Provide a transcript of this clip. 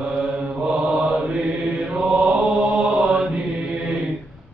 Βαβυλώνη.